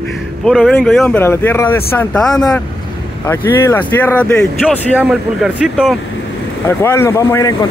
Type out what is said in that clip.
Puro gringo y hombre, a la tierra de Santa Ana. Aquí las tierras de Yo sí amo el Pulgarcito, al cual nos vamos a ir encontrando.